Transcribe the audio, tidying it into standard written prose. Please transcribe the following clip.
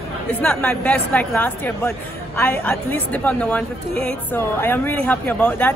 It's not my best like last year, but I at least dip on the 158, so I am really happy about that.